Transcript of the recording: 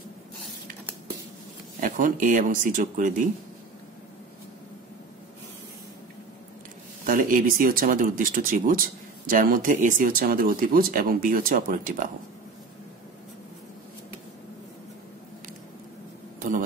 এখন এ এবং সি যোগ করে দিই, তাহলে এবিসি হচ্ছে আমাদের উদ্দিষ্ট ত্রিভুজ, যার মধ্যে এসি হচ্ছে আমাদের অতিভুজ এবং বি হচ্ছে অপর একটি বাহু। ধন্যবাদ।